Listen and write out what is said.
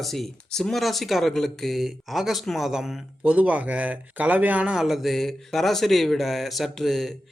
சிம்ம ராசிக்காரர்களுக்கு ஆகஸ்ட் மாதம் பொதுவாக கலவையான அல்லது சராசரியை விட சற்று